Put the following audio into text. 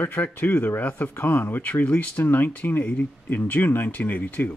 Trek II: The Wrath of Khan, which released in June 1982.